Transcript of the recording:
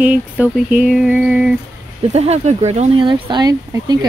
Cakes over here. Does it have a griddle on the other side? I think.